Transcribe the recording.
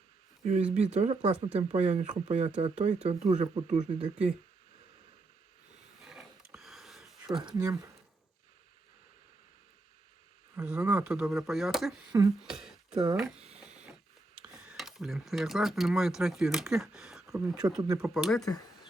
USB теж класно тим паяльничком паяти, а той то дуже потужний такий. Що ним занадто добре паяти. Так. Блін, як завжди, немає третьої руки, щоб нічого тут не попалити.